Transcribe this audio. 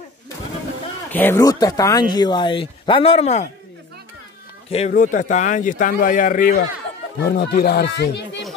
Qué bruta está Angie, va ahí. La Norma. Qué bruta está Angie estando ahí arriba por no tirarse.